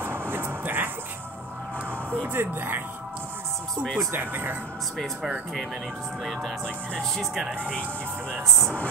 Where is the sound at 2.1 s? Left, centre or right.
Right.